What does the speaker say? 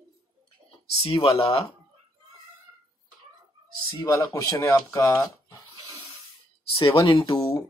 सी वाला क्वेश्चन है आपका 7 इंटू।